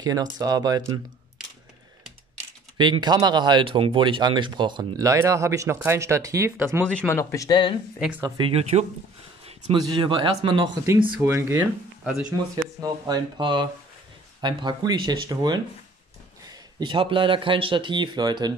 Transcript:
Hier noch zu arbeiten. Wegen Kamerahaltung wurde ich angesprochen. Leider habe ich noch kein Stativ. Das muss ich mal noch bestellen. Extra für YouTube. Jetzt muss ich aber erstmal noch Dings holen gehen. Also ich muss jetzt noch ein paar Gullischächte holen. Ich habe leider kein Stativ, Leute.